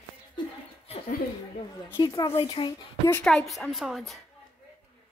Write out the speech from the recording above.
You'd probably train your stripes. I'm solids.